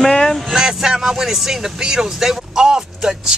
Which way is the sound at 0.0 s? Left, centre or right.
Centre.